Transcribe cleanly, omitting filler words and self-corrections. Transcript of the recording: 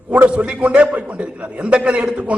கூட சொல்லிக்கொண்டே போய் கொண்டிருக்கிறார். எந்த கதை எடுத்துக்கொண்டு.